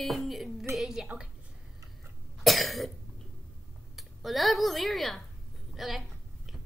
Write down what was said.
Yeah, okay. Another Plumeria. Okay.